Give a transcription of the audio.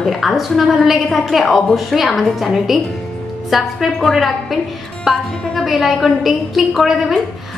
আলোচনা ভালো লেগে থাকলে অবশ্যই আমাদের চ্যানেলটি সাবস্ক্রাইব করে রাখবেন, পাশে থাকা বেল আইকনটি ক্লিক করে দেবেন।